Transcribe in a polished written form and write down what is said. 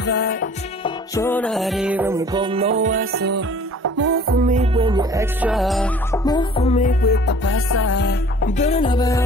You're not here and we both know why, so move for me when you're extra. Move for me with the past. I'm building up a